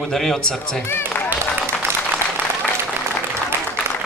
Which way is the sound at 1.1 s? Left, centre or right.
Left.